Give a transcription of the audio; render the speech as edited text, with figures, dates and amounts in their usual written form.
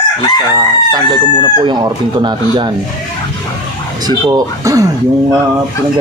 Is standby ko muna po yung Orpington natin dyan. Kasi po, yung